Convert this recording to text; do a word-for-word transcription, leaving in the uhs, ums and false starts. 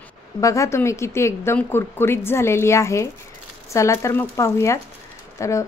बघा तुम्ही किती एकदम कुरकुरीत झालेली आहे. चला तर मग पाहूयात. तर.